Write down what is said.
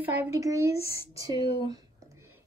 5 degrees to